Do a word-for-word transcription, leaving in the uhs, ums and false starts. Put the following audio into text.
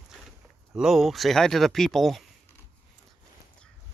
Hello, say hi to the people.